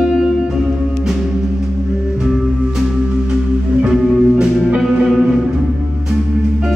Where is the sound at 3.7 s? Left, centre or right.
Centre.